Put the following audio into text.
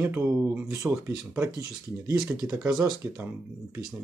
Нету веселых песен, практически нет. Есть какие-то казахские там песни.